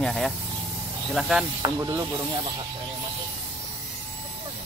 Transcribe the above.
Ya. Silahkan tunggu dulu burungnya apakah ada yang masuk.